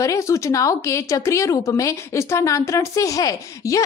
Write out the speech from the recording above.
सूचनाओं के चक्रीय रूप में स्थानांतरण से है। यह।